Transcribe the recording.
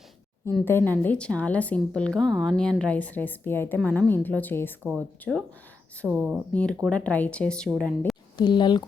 ఇంతేనండి, చాలా సింపుల్గా onion rice recipe అయితే మనం ఇంట్లో చేసుకోవచ్చు. సో మీరు కూడా ట్రై చేసి చూడండి. పిల్లలు.